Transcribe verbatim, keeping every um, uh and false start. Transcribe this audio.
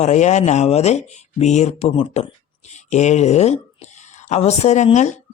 പറയാനാവാതെ വീർപ്പ് മുട്ടും. ഏഴ്, അവസരങ്ങൾ.